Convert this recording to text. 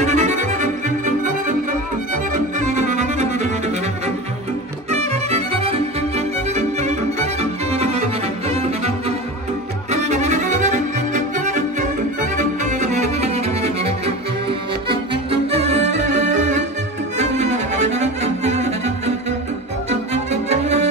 (no speech)